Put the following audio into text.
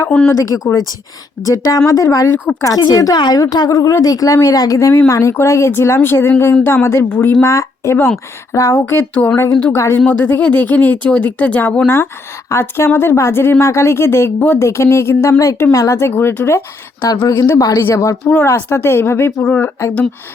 অন্যদিকে করেছে, যেটা আমাদের বাড়ির খুব কাছে। যেহেতু আয়ুর ঠাকুরগুলো দেখলাম, এর আগে আমি মানিকোড়া গেছিলাম, সেদিন কিন্তু আমাদের বুড়িমা এবং রাহুকেতু আমরা কিন্তু গাড়ির মধ্যে থেকে দেখে নিয়েছি, ওই দিকটা যাব না। আজকে আমাদের বাজারের মা কালীকে দেখবো, দেখে নিয়ে কিন্তু আমরা একটু মেলাতে ঘুরে টুরে তারপরে কিন্তু বাড়ি যাবো। আর পুরো রাস্তাতে এইভাবেই পুরো একদম।